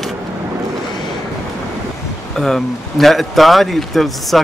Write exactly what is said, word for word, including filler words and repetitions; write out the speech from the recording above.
Ähm, na, da, die, das ist